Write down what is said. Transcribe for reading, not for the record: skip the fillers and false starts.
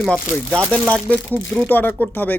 মাত্রই। যাদের লাগবে খুব দ্রুত অর্ডার করতে হবে।